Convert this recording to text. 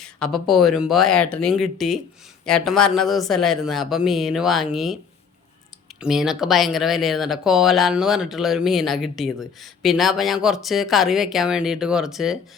അപ്പോൾ പോരുമ്പോൾ ഏട്ടനെയും കിട്ടി. ഏട്ടൻ പറഞ്ഞ ദിവസമല്ലായിരുന്നു. അപ്പോൾ മീൻ വാങ്ങി. മീനൊക്കെ ഭയങ്കര വിലയായിരുന്നു കേട്ടോ. കോലാന്ന് പറഞ്ഞിട്ടുള്ളൊരു മീനാണ് കിട്ടിയത്. പിന്നെ അപ്പോൾ ഞാൻ കുറച്ച് കറി വെക്കാൻ വേണ്ടിയിട്ട് കുറച്ച്